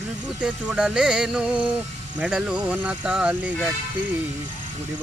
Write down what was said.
తిరుగుతే చూడలేను, మెడలోన తాళిగట్టి గుడి.